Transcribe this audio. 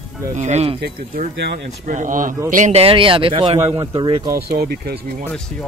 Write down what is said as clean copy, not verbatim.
Try to take the dirt down and spread it where it goes. Clean the area before. That's why I want the rake also, because we want to see all.